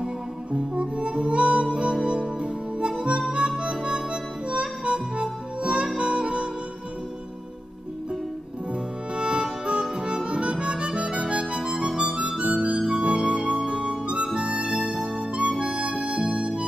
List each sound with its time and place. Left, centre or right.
0.0 s music: right
2.0 s harmonica: right
4.5 s music: right
9.1 s harmonica: right
12.8 s music: right
13.3 s harmonica: right